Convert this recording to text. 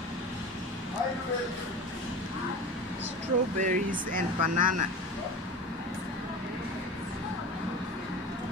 Strawberries and banana.